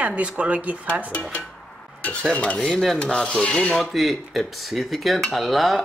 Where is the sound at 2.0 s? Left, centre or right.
Left.